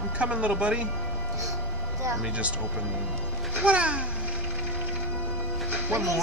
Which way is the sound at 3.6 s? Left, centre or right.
Right.